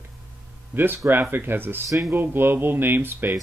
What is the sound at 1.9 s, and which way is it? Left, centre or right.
Speech, right.